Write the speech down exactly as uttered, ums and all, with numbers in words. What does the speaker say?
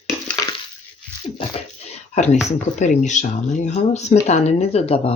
Так, гарнесенько перемішала його. Сметани не додавала.